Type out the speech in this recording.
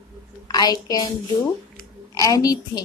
I can do anything.